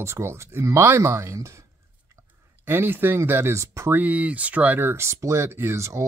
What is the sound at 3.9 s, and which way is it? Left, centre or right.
Speech, right.